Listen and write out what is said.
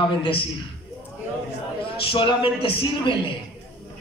A bendecir. Solamente sírvele.